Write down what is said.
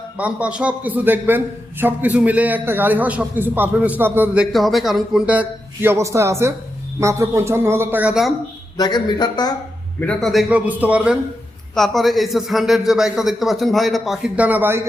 Bumper সব কিছু দেখবেন, সব কিছু মিলে একটা গাড়ি হয়। সব কিছু পারফরমেন্সটা আপনাদের দেখতে হবে, কারণ কোনটা কী অবস্থায় আছে। মাত্র 55,000 টাকা দাম। দেখেন মিটারটা, মিটারটা দেখলেও বুঝতে পারবেন। তারপরে HS 100 যে বাইকটা দেখতে পাচ্ছেন ভাই, এটা পাখির ডানা বাইক।